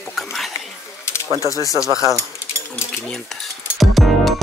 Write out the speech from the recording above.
Poca madre. ¿Cuántas veces has bajado? Como 500.